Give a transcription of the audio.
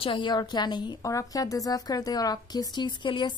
चाहिए और क्या नहीं, और आप क्या डिजर्व करते हैं और आप किस चीज के लिए।